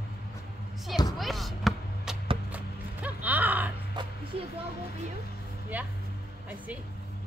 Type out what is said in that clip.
See a swish? Come on. You see a dog over you? Yeah, I see.